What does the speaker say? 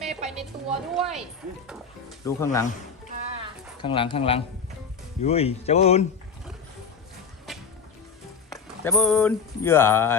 ม่ไปในตัวด้วย ดูข้างหลัง ค่ะ ข้างหลังข้างหลังยุ้ยเจ้าบุญเจ้าบุญเย้ย